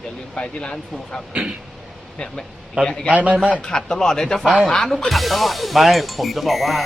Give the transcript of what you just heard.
อย่าลืมไปที่ร้านฟูครับ เนี่ยไม่ ไม่ ขัดตลอดเลยจะฝากร้านต้องขัดตลอด ไม่ผมจะบอกว่า